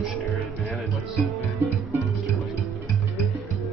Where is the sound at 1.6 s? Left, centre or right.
Right.